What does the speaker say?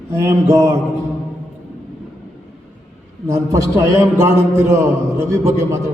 I am God. ನಾನು first I am god ಅಂತಿರೋ ರವಿ ಬಗ್ಗೆ ಮಾತಾಡ.